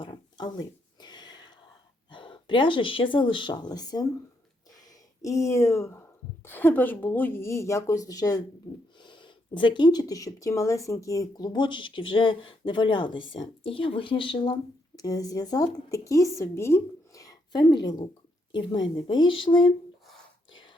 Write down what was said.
Але пряжа ще залишалася, і треба ж було її якось вже закінчити, щоб ті малесенькі клубочечки вже не валялися. І я вирішила зв'язати такий собі Family Look. І в мене вийшли.